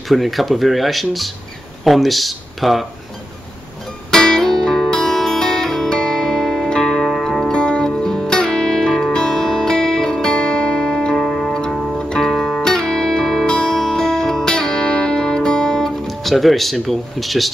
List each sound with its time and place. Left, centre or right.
0.1 s speech: centre
4.1 s music: centre
7.5 s music: left
7.9 s music: centre
11.2 s music: centre
13.5 s music: centre
16.1 s speech: centre